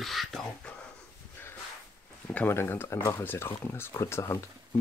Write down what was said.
Staub. Dann kann man dann ganz einfach, weil es sehr trocken ist, kurzerhand.